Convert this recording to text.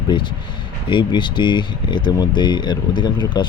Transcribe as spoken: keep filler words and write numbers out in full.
Bridge. এই ব্রিজটি ইতিমধ্যেই এর অধিকাংশ কাজ।